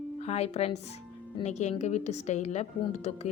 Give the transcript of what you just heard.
Hi friends, இன்றைக்கி எங்கள் வீட்டு ஸ்டைலில் பூண்டு தொக்கு.